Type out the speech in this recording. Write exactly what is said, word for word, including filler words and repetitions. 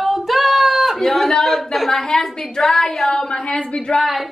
Up. You know that my hands be dry, y'all. My hands be dry.